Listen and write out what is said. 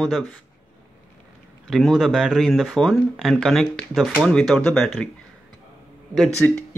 Remove the battery in the phone and connect the phone without the battery. That's it.